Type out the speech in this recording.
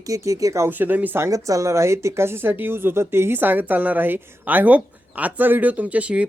एक एक एक एक औषधं मी सांगत चालणार आहे, ते कशासाठी यूज होतं तेही सांगत चालणार आहे. I hope आजचा व्हिडिओ तुमच्या शेळी.